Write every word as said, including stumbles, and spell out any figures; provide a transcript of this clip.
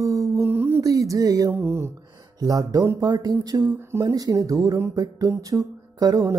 ఉంది జయం. లాక్డౌన్ పాటించు, మనిషిని దూరం పెట్టుంచు, కరోనా.